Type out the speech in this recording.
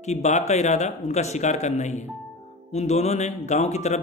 कि बाघ का इरादा उनका शिकार करना ही है। उन दोनों ने गांव की तरफ।